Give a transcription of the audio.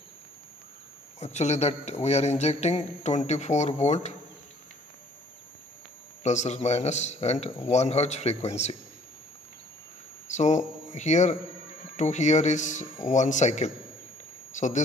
Actually that we are injecting 24 volt plus or minus and 1 Hertz frequency. So here to here is one cycle. So this